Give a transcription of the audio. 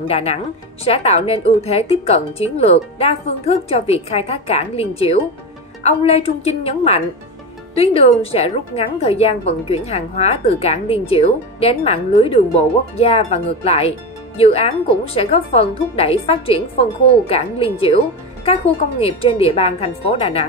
Đà Nẵng sẽ tạo nên ưu thế tiếp cận chiến lược đa phương thức cho việc khai thác cảng Liên Chiểu. Ông Lê Trung Chinh nhấn mạnh, tuyến đường sẽ rút ngắn thời gian vận chuyển hàng hóa từ cảng Liên Chiểu đến mạng lưới đường bộ quốc gia và ngược lại. Dự án cũng sẽ góp phần thúc đẩy phát triển phân khu cảng Liên Chiểu, các khu công nghiệp trên địa bàn thành phố Đà Nẵng.